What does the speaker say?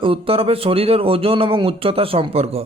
উত্তর হবে শরীরের ওজন এবং উচ্চতা সম্পর্ক।